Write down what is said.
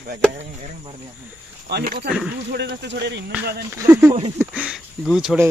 अनि पछाडि गु छोडे जस्तै छोडेर हिँड्नु पर्दैन। गु छोडे।